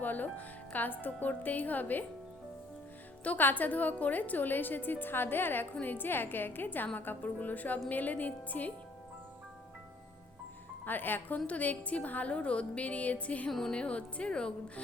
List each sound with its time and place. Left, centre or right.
0.0 s a woman's voice: left
3.2 s a woman's voice: left
10.8 s a woman's voice: left; by 14.5 s centre